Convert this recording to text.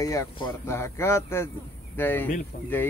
Ya corta zacate de.